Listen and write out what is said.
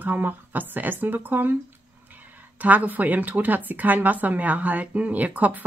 Kaum noch was zu essen bekommen. Tage vor ihrem Tod hat sie kein Wasser mehr erhalten. Ihr Kopf